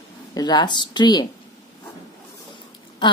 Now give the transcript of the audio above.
राष्ट्रीय।